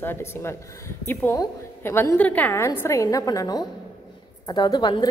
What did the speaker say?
Hexadecimal. இப்போது வந்திருக்க ஆன்சரை என்ன பண்ணணும்? அதாவது வந்திருக்க